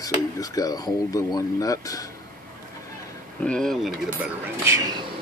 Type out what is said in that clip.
So you just got to hold the one nut. I'm going to get a better wrench.